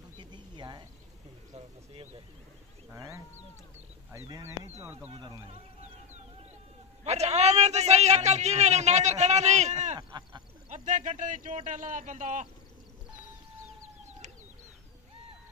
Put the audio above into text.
کتھی ڳیا ہے؟ چلو نصیب ہے۔ ہیں؟ اڄ ݙینہہ نہیں چور کبوتر میں۔ اچھا، آوݨ تے سہی، ہکل کیویں نے، نادر کھڑا نہیں۔ ادھے گھنٹے دی چوٹ ہے، اللہ دا بندہ۔